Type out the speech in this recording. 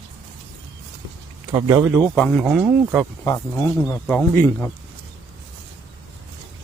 ครับเดี๋ยวไปดูฝั่งหนองครับฝั่งหนองครับสองวิ่งครับ